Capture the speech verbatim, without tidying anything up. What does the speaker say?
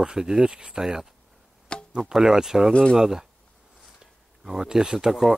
Хорошие денечки стоят. Ну, поливать все равно надо. Вот, если такого...